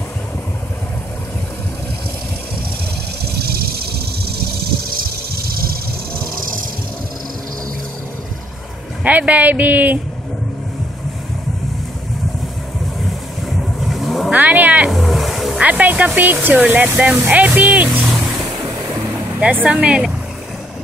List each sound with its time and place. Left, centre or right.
9.0 s speech: centre
13.7 s vehicle: centre
14.3 s a sound: right
14.9 s a sound: centre
15.6 s speech: centre
19.4 s speech: centre